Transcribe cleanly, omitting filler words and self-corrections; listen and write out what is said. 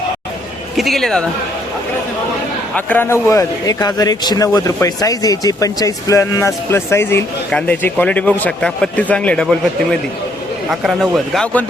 किती गेले दादा? 1190, 1190 रुपये. साईज यायची 45 50 प्लस साईज येईल कांद्याची. क्वालिटी बघू शकता, पत्ती चांगली, डबल पत्तीमध्ये. 1190. गाव कोणतं?